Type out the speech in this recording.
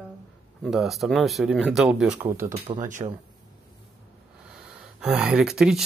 Да, остальное все время долбежка вот это по ночам. Электричество.